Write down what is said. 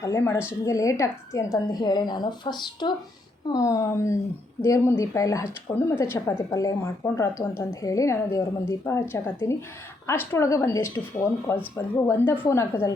ಪಲ್ಯ ಮಾಡೋಷ್ಟೊತ್ತಿಗೆ ಲೇಟ್ ಆಗ್ತೈತಿ ಅಂತಂದು ಹೇಳಿ ನಾನು ಫಸ್ಟು ದೇವ್ರ ಮುಂದೆ ದೀಪ ಎಲ್ಲ ಹಚ್ಕೊಂಡು ಮತ್ತು ಚಪಾತಿ ಪಲ್ಯ ಮಾಡ್ಕೊಂಡ್ರಾತು ಅಂತಂದು ಹೇಳಿ ನಾನು ದೇವ್ರ ಮುಂದೆ ದೀಪ ಹಚ್ಚಕತ್ತೀನಿ. ಅಷ್ಟರೊಳಗೆ ಒಂದಿಷ್ಟು ಫೋನ್ ಕಾಲ್ಸ್ ಬಂದವು. ಒಂದೇ ಫೋನ್ ಹಾಕೋದಲ್ಲ.